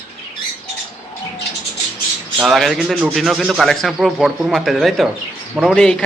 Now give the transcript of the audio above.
দাদার কাছে কিন্তু লুটিনো কিন্তু কালেকশন পুরো ভরপুর মাত্রায়, তাই তো? মোটামুটি।